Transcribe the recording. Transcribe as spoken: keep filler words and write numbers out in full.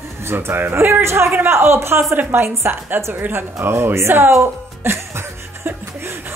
I'm so tired. We were talking about, oh, a positive mindset. That's what we were talking about. Oh, yeah. So.